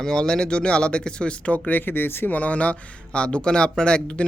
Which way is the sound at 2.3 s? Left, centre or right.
Left.